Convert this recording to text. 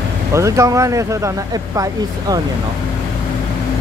我是公关列车长的112年哦。